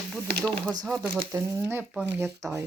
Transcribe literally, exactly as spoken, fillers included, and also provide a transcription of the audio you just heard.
Буду довго згадувати, не пам'ятаю.